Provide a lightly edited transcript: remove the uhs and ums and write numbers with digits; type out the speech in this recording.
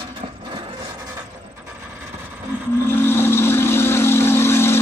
(no speech)